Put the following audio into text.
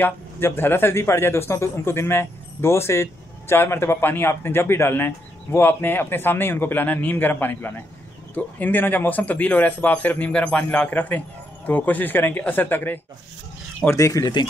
या जब ज़्यादा सर्दी पड़ जाए दोस्तों तो उनको दिन में 2 से 4 मरतबा पानी आपने जब भी डालना है वो आपने अपने सामने ही उनको पिलाना है, नीम गर्म पानी पिलाना है। तो इन दिनों जब मौसम तब्दील हो रहा है, सुबह आप सिर्फ नीम गर्म पानी ला के रख दें, तो कोशिश करें कि असर तक रहे। और देख भी लेते हैं।